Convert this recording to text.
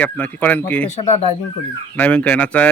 আপনার কি করেন কি? পেশাটা ড্রাইভিং করি। ড্রাইভিং করেন, আচ্ছা।